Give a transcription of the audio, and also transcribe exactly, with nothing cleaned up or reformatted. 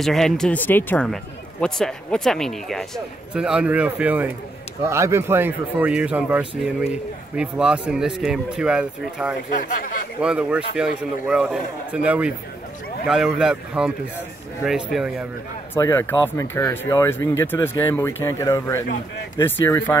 Are heading to the state tournament. What's that, what's that mean to you guys? It's an unreal feeling. Well, I've been playing for four years on varsity, and we, we've lost in this game two out of the three times. And it's one of the worst feelings in the world, and to know we've got over that hump is the greatest feeling ever. It's like a Kaufman curse. We always, we can get to this game, but we can't get over it. And this year we finally